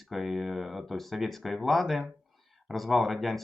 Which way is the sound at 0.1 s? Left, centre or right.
Centre.